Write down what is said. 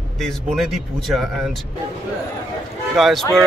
This Bonedi Puja, and guys, we're